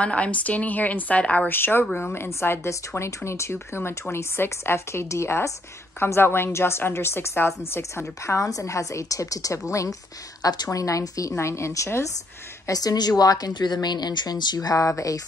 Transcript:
I'm standing here inside our showroom inside this 2022 Puma 26 FKDS. Comes out weighing just under 6,600 pounds and has a tip-to-tip length of 29 feet 9 inches. As soon as you walk in through the main entrance, you have a